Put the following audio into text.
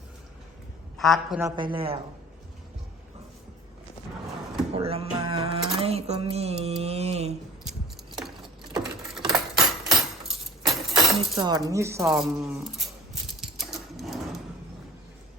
ผักเพิ่นเอาไปแล้ว ผลไม้ก็มี มีช้อน มีส้อม